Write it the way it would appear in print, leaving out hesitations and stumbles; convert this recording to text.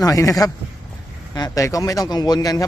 หน่อยนะครับ แต่ก็ไม่ต้องกังวลกันครับ